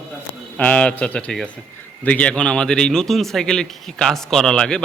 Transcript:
আচ্ছা আচ্ছা, ঠিক আছে। দেখি এখন আমাদের এই নতুন সাইকেলে কী কী কাজ করা লাগে।